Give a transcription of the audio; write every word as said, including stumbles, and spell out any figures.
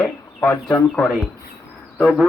অর্জন করে। তো।